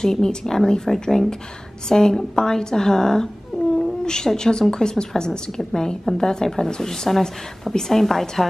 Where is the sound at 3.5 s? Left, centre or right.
Centre.